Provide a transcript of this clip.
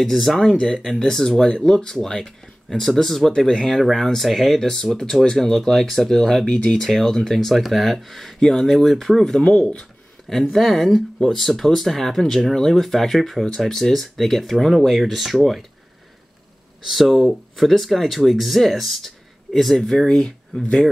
They designed it, and this is what it looks like. And so this is what they would hand around and say, hey, this is what the toy's going to look like, except it'll have to be detailed and things like that. You know, and they would approve the mold. And then what's supposed to happen generally with factory prototypes is they get thrown away or destroyed. So for this guy to exist is a very, very